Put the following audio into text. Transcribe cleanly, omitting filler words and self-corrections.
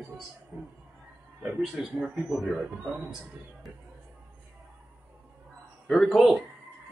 I wish there's more people here. I could buy them something. Very cold.